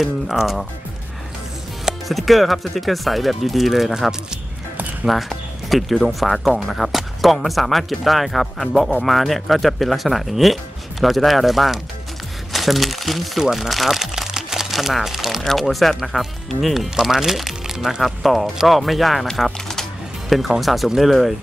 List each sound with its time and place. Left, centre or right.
0.0 s speech: centre
2.0 s speech: centre
5.0 s music: centre
6.0 s speech: centre
18.0 s speech: centre